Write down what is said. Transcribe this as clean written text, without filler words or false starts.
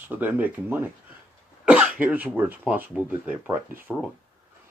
So they're making money. Here's where it's possible that they practice fraud.